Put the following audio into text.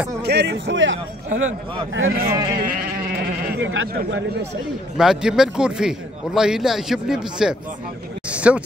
كريم خويا. أهلا. ما عندي ما نقول فيه، والله لا عجبني بزاف.